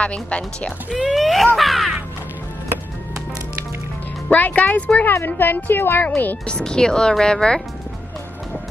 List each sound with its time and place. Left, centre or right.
0.0 s speech: centre
0.8 s speech: centre
4.3 s speech: centre